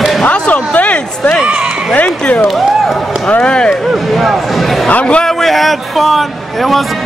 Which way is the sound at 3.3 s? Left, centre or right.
Left.